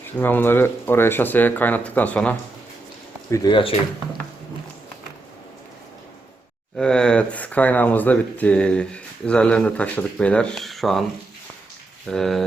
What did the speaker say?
Şimdi ben bunları oraya şaseye kaynattıktan sonra videoyu açayım. Evet, kaynağımız da bitti. Üzerlerini de taşladık beyler. Şu an.